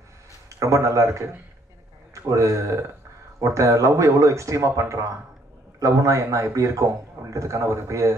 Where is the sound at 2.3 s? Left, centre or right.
Right.